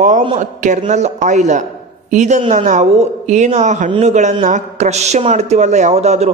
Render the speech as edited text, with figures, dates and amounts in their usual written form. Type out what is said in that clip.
Palm kernel oil. ಇದನ್ನು ನಾವು ಏನು ಆ ಹಣ್ಣುಗಳನ್ನು ಕ್ರಷ್ ಮಾಡ್ತೀವಲ್ಲ ಯಾವುದಾದ್ರೂ.